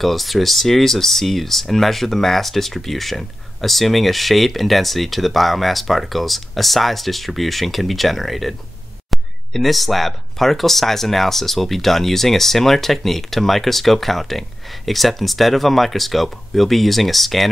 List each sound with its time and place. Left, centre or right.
0.0 s speech: centre